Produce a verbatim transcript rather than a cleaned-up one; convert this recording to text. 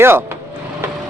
Yo.